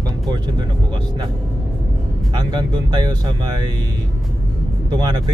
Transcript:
Ibang portion doon na bukas na. Hanggang doon tayo sa may Tungana Bridge.